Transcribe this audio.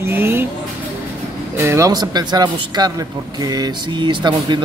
Y vamos a empezar a buscarle porque sí estamos viendo.